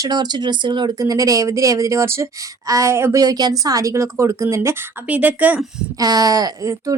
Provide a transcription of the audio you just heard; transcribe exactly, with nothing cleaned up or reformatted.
കുറച്ച് ഡ്രസ്സുകൾ കൊടുക്കുന്നുണ്ട്. രേവതി രേവതിയുടെ കുറച്ച് ഉപയോഗിക്കാത്ത സാരികളൊക്കെ കൊടുക്കുന്നുണ്ട്. അപ്പോൾ ഇതൊക്കെ.